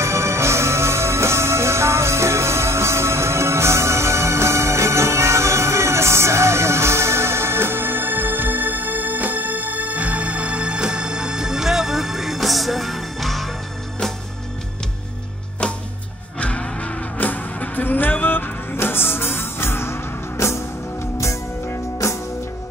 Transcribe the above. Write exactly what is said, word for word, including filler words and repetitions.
Without you, it can never be the same. It can never be the same. It can never be the same.